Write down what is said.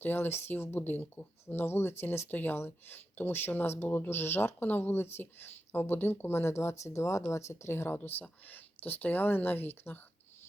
Стояли всі в будинку, на вулиці не стояли, тому що в нас було дуже жарко на вулиці, а в будинку у мене 22-23 градуса, то стояли на вікнах.